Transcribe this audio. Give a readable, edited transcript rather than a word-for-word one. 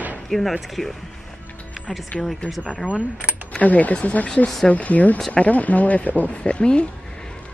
Even though it's cute, I just feel like there's a better one. Okay, this is actually so cute. I don't know if it will fit me.